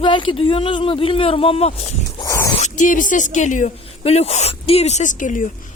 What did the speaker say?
Belki duyuyorsunuz mu bilmiyorum ama diye bir ses geliyor. Böyle diye bir ses geliyor.